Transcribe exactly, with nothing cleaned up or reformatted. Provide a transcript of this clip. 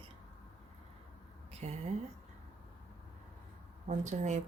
이렇게 원장의.